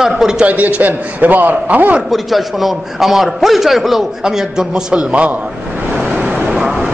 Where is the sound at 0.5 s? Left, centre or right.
Right.